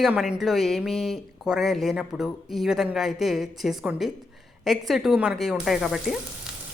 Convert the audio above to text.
ఇక మన ఇంట్లో ఏమీ కూరగాయలు లేనప్పుడు ఈ విధంగా అయితే చేసుకోండి. ఎగ్స్ ఎటు మనకి ఉంటాయి కాబట్టి.